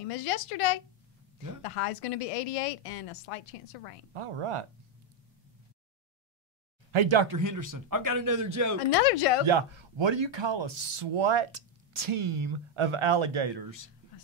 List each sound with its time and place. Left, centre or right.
0.1 s a woman's voice: left
4.1 s speech: right
6.9 s speech: right
7.3 s a man's voice: right
8.7 s speech: left
9.5 s speech: right